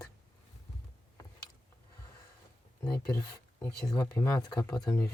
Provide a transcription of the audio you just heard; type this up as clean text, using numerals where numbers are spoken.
Najpierw niech się złapie matka, potem już.